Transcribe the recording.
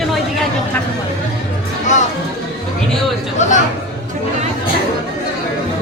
ওইদিকে একজন ঠাকুমা। ভিডিও হচ্ছে।